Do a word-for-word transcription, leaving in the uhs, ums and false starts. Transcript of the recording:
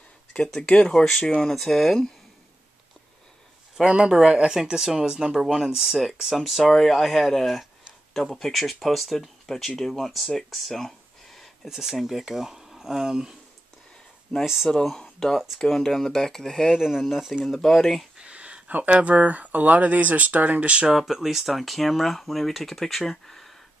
It's got the good horseshoe on its head. If I remember right, I think this one was number one and six. I'm sorry, I had a double pictures posted, but you did want six, so it's the same gecko. Um, nice little dots going down the back of the head and then nothing in the body. However, a lot of these are starting to show up, at least on camera, whenever you take a picture.